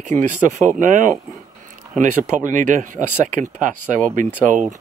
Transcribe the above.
Picking this stuff up now, and this will probably need a second pass, so I've been told.